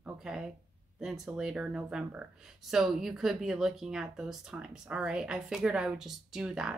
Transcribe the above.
Okay, into later November. So you could be looking at those times. All right. I figured I would just do that.